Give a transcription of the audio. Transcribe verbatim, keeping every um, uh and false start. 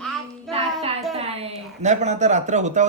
नाही, पण आता रात्र होता.